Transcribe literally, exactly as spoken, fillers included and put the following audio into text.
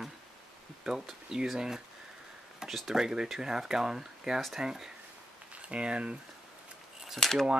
Built using just the regular two and a half gallon gas tank and some fuel lines.